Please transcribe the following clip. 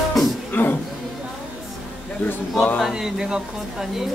여기 있습니다. 구웠다니, 내가 구웠다니.